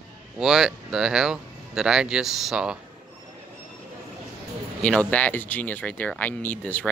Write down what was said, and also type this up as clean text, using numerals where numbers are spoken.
What the hell did I just saw? You know, that is genius right there. I need this right.